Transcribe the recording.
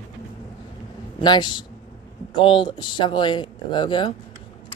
Nice gold Chevrolet logo.